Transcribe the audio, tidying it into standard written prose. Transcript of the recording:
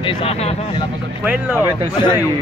Esatto, è la cosa Quello Avete il 6.